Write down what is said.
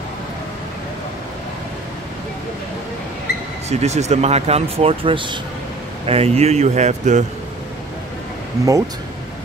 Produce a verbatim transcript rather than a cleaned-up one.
See, this is the Mahakan Fortress, and here you have the moat.